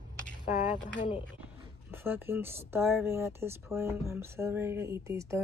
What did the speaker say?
500. I'm fucking starving at this point. I'm so ready to eat these donuts.